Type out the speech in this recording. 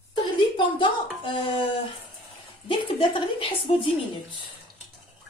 تغلي pendant، dès que تبدا تغلي نحسبو 10 minutes.